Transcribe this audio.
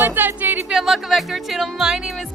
What's up, JD fam? Welcome back to our channel. My name is